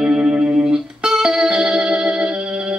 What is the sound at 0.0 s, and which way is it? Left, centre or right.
Music, centre.